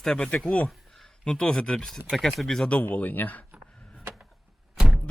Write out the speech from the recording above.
З тебе текло, ну теж таке собі задоволення.